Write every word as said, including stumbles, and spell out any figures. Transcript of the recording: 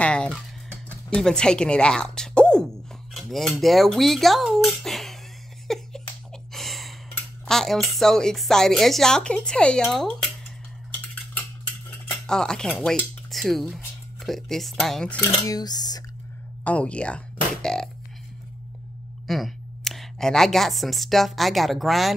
Time even taking it out. Ooh, and there we go. I am so excited, as y'all can tell. Oh, I can't wait to put this thing to use. Oh yeah, look at that. Mm. And I got some stuff I gotta grind.